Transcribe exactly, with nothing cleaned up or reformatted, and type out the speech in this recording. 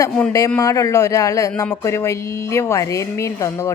മുണ്ടേമാടുള്ള ഒരാൾ നമുക്കൊരു വലിയ വരയൻ മീൻ തന്നു.